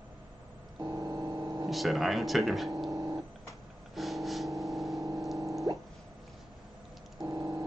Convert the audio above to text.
He said, I ain't taking.